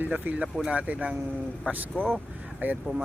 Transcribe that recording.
Na feel na po natin ang Pasko. Ayan po.